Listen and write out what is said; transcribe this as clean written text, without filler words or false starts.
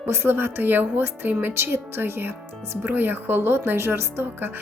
Бо слова то є гострі мечі, то є зброя холодна й жорстока.